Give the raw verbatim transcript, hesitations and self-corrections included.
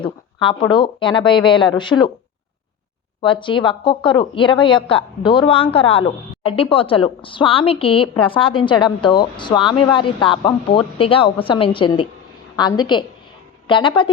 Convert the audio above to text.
అప్పుడు ఎనభై వేల ఋషులు వచ్చి ఒక్కొక్కరు ఇరవై ఒక్క దూర్వాంకురాలు, గడ్డిపోచలు స్వామికి ప్రసాదించడంతో స్వామివారి తాపం పూర్తిగా ఉపశమించింది. అందుకే గణపతి.